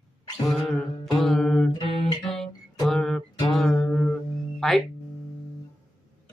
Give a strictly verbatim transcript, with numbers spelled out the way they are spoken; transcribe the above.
Four, four, nine, nine, four, four, five.